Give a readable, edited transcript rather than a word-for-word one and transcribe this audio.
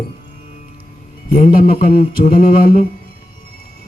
ఎండ ముఖం చూడని వాళ్ళు.